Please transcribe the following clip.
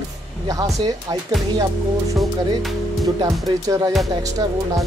यहाँ से आइकन ही आपको शो करे, जो टेम्परेचर है या टेक्स्ट है वो ना।